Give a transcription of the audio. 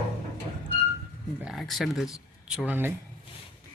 Back side చూడండి.